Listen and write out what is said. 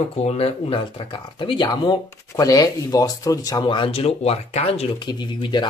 Con un'altra carta. Vediamo qual è il vostro, diciamo, angelo o arcangelo che vi guiderà.